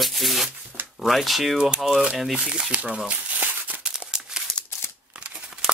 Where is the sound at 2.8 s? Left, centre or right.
Right.